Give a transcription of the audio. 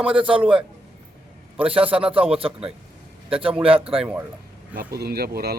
मध्ये चालू आहे. प्रशासनाचा वचक नाही, त्याच्यामुळे हा क्राईम वाढला. बापू, तुमच्या पोराला.